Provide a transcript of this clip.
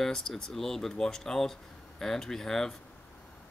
It's a little bit washed out, and we have